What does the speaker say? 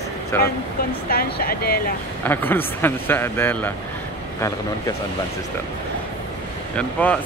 Charot. Constancia Adela. Ah, Constancia Adela. Kala ko naman Quezon Advance System. Yan po.